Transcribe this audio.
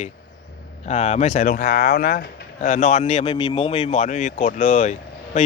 ไม่ใส่รองเท้านะนอนเนี่ยไม่มีมุ้งไม่มีหมอนไม่มีกดเลยไม่